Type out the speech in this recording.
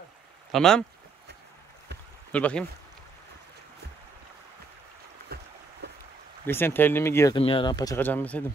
Tamam. Dur bakayım. Bir sen terliğimi giyerdim ya, rampa çıkacağım deseydim.